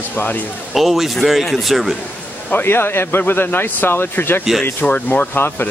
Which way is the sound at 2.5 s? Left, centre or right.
Left.